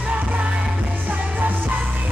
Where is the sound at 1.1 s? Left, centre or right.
Right.